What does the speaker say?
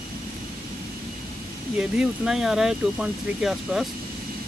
ये भी उतना ही आ रहा है, 2.3 के आसपास।